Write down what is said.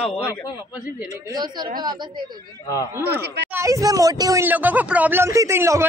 200 रुपये वापस दे दोगे? हाँ। गाइस मैं मोटी हूँ, इन लोगों को प्रॉब्लम थी तो इन लोगों।